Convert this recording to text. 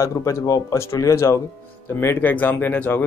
लाख रुपए जब आप ऑस्ट्रेलिया जाओगे, जब मेड का एग्जाम देने जाओगे।